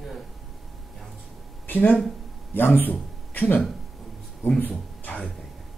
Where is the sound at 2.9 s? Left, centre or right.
Left.